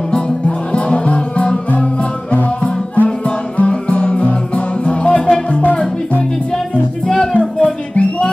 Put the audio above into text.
My favorite part, we put the genders together for the